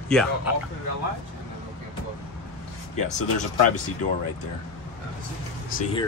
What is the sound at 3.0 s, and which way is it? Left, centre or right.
Speech, centre.